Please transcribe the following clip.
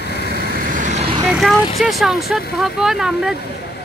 এটা হচ্ছে সংসদ ভবন। আমরা